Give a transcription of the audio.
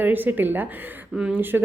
ഒഴിച്ചിട്ടില്ല. Sugar.